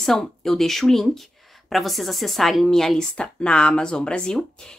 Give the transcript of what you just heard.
Eu deixo o link para vocês acessarem minha lista na Amazon Brasil.